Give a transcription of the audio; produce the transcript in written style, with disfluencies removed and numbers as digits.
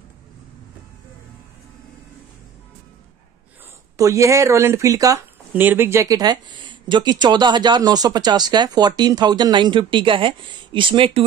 तो ये है रॉयल एनफील्ड का निर्भीक जैकेट है जो कि 14,950 का है, 14,950 का है। इसमें 2।